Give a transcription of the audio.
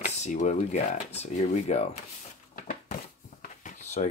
See what we got. So here we go. So I